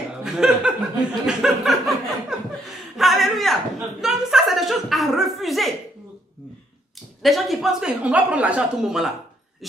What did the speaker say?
Alléluia. Donc ça, c'est des choses à refuser. Des gens qui pensent qu'on doit prendre l'argent à tout moment là.